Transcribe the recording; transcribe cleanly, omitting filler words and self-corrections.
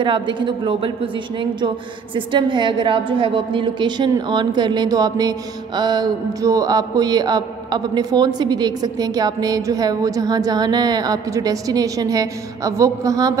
अगर आप देखें तो ग्लोबल पोजीशनिंग जो सिस्टम है, अगर आप जो है वो अपनी लोकेशन ऑन कर लें तो आपने जो आपको ये आप अपने फ़ोन से भी देख सकते हैं कि आपने जो है वो जहाँ जाना है, आपकी जो डेस्टिनेशन है वो कहाँ।